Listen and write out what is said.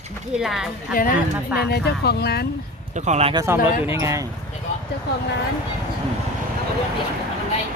ที่ร้าน เดี๋ยวนะ มาฝาก เดี๋ยวนะเจ้าของร้าน เจ้าของร้านก็ซ่อมรถอยู่นี่ไง เจ้าของร้าน อืม